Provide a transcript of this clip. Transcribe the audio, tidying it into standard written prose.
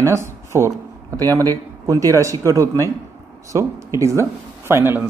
Minus four. आता यामध्ये कोणतीही राशी कट होत नाही, so it is the final answer.